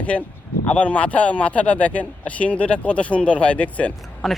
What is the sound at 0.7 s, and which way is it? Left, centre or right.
Speech, left.